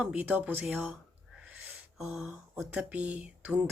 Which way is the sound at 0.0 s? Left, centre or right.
Right.